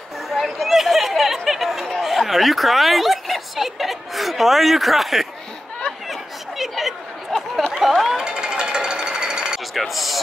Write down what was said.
Are you crying? Why are you crying? Just got